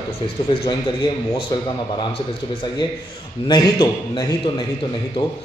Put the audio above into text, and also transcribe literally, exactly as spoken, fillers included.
तो face to face join करिए, most welcome, आप आराम से face to face आइए। नहीं तो नहीं तो नहीं तो नहीं तो।